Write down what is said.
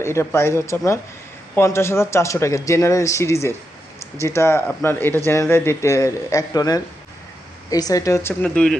এটার প্রাইস হচ্ছে আপনার 50,400 টাকা জেনারেল সিরিজের, যেটা আপনার এটা জেনারেল 1 টনের। এই সাইডটা হচ্ছে আপনার দুই।